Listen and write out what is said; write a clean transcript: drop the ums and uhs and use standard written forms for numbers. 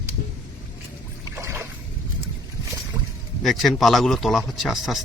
দেখছেন পালাগুলো তোলা হচ্ছে আস্তে আস্তে।